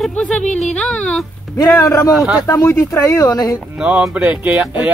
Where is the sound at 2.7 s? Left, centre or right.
Left.